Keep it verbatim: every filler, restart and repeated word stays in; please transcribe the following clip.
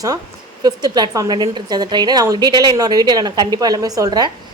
Fifth பிளாட்ஃபார்மில் நின்றுச்சு அந்த ட்ரெயின். நான் உங்களுக்கு டீட்டெயிலாக இன்னொரு வீடியோவில் நான் கண்டிப்பாக எல்லாமே சொல்கிறேன்.